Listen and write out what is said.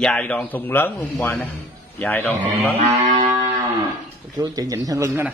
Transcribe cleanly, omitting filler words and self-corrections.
Dài đòn thùng lớn luôn ngoài nè, dài đòn thùng lớn. Cô chú chị nhìn thân lưng đó nè.